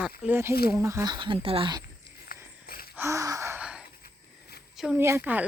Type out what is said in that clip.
เลือดให้ยุงนะคะ อันตราย ช่วงนี้อากาศ